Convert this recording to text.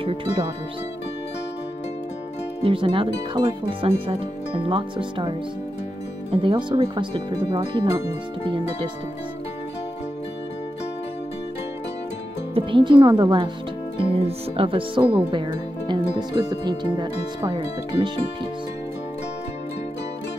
Her two daughters. There's another colorful sunset and lots of stars, and they also requested for the Rocky Mountains to be in the distance. The painting on the left is of a solo bear, and this was the painting that inspired the commission piece.